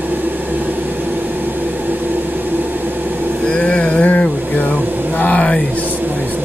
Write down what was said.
Yeah, there we go. Nice, nice,